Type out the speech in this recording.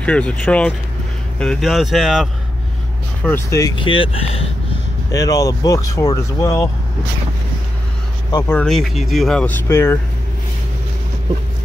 Here's the trunk, and it does have first aid kit and all the books for it as well. Up underneath you do have a spare.